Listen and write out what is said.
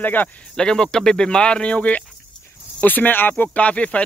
लेगा, लेकिन वो कभी बीमार नहीं होगी। उसमें आपको काफ़ी फ़ायदा।